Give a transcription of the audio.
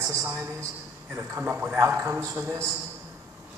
Societies and have come up with outcomes for this.